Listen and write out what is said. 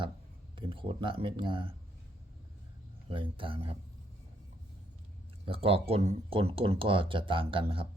เป็นโคดนะเม็ดงา อะไรต่างๆนะครับ แล้วก็ก้นก็จะต่างกันนะครับ